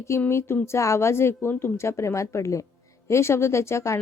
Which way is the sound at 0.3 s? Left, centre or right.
Left.